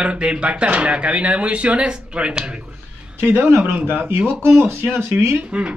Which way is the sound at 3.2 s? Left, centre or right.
Right.